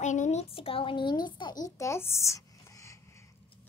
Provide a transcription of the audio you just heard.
And he needs to go and he needs to eat this.